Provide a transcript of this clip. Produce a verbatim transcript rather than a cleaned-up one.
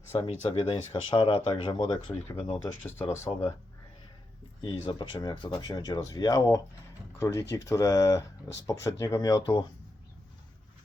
Samica wiedeńska szara, także młode króliki będą też czysto rasowe. I zobaczymy, jak to tam się będzie rozwijało. Króliki, które z poprzedniego miotu.